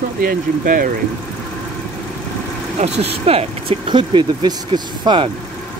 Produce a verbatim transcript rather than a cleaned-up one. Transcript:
Not the engine bearing. I suspect it could be the viscous fan.